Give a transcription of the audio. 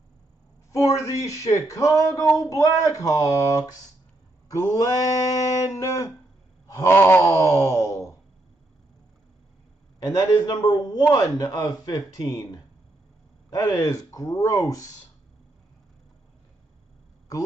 For the Chicago Blackhawks, Glenn Hall. And that is number 1 of 15. That is gross.